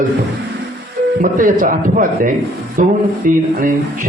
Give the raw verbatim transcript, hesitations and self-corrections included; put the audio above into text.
मत्तय याचा आठवा अध्याय, दोन, तीन आणि.